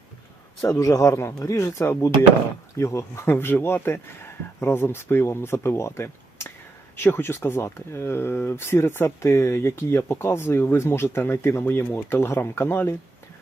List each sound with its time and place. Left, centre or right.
0.8 s speech: left